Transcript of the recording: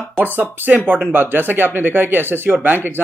और सबसे इंपॉर्टेंट बात, जैसा कि आपने देखा है कि एसएससी और बैंक एग्जाम।